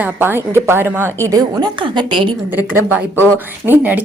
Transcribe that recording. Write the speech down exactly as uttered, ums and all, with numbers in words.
அப்பா இங்க பாருமா, இது உனக்காக தேடி வந்திருக்கிற வாய்ப்பு, நீ நடி.